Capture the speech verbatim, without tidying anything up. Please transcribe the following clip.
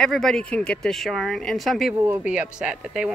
Everybody can get this yarn, and some people will be upset that they won't.